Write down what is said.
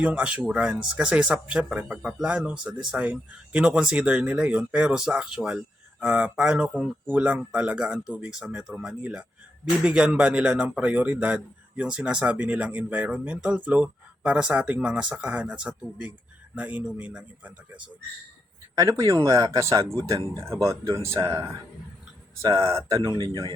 Yung assurance. Kasi sa syempre pagpaplano, sa design, kino-consider nila yon, pero sa actual, paano kung kulang talaga ang tubig sa Metro Manila? Bibigyan ba nila ng prioridad yung sinasabi nilang environmental flow para sa ating mga sakahan at sa tubig na inumin ng Infanta Quezon? Ano po yung kasagutan about doon sa tanong ninyo?